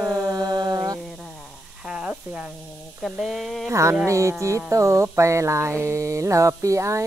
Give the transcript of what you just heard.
Hả sương căn đé. Hẳn ꞌnị ꞌchí tô pay lai, lỏ ꞌpi ái